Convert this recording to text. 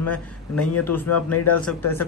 में नहीं है तो उसमें आप नहीं डाल सकते, ऐसा।